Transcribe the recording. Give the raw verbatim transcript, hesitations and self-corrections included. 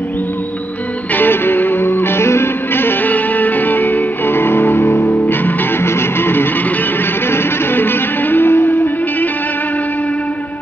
(no speech)